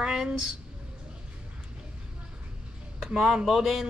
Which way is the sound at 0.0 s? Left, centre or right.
Centre.